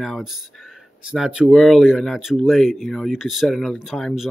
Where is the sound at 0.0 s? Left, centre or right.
Centre.